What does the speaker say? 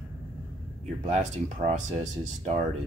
Your blasting process is started.